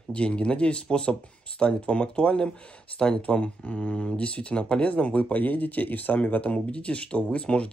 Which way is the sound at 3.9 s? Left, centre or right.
Left.